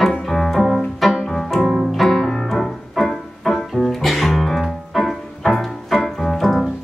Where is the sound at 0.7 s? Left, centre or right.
Centre.